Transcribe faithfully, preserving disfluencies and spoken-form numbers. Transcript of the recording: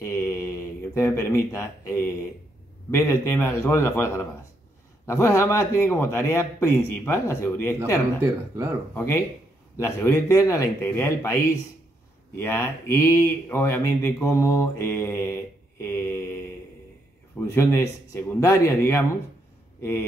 Eh, que usted me permita eh, ver el tema del rol de las Fuerzas Armadas. Las Fuerzas Armadas tienen como tarea principal la seguridad La externa. Frontera, claro. ¿Ok? La seguridad interna, la integridad del país, ¿ya? Y obviamente como eh, eh, funciones secundarias, digamos, eh,